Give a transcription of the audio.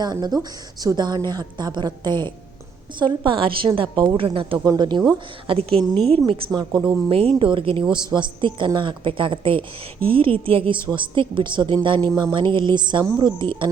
ಅನ್ನೋದು ಸುಧಾರಣೆ ಆಗ್ತಾ ಬರುತ್ತೆ. ಸ್ವಲ್ಪ ಅರಿಶಿಣದ ಪೌಡ್ರನ್ನು ತಗೊಂಡು ನೀವು ಅದಕ್ಕೆ ನೀರು ಮಿಕ್ಸ್ ಮಾಡಿಕೊಂಡು ಮೇನ್ ಡೋರ್ಗೆ ನೀವು ಸ್ವಸ್ತಿಕನ್ನು ಹಾಕಬೇಕಾಗತ್ತೆ. ಈ ರೀತಿಯಾಗಿ ಸ್ವಸ್ತಿಕ್ ಬಿಡಿಸೋದ್ರಿಂದ ನಿಮ್ಮ ಮನೆಯಲ್ಲಿ ಸಮೃದ್ಧಿ.